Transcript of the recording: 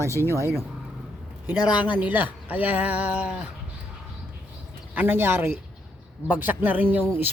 Pansin nyo, ayun oh. Hinarangan nila. Kaya, anong nangyari, bagsak na rin yung